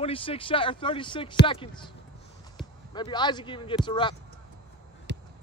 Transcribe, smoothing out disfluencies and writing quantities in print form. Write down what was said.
26 or 36 seconds. Maybe Isaac even gets a rep.